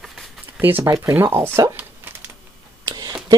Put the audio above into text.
These are by Prima also.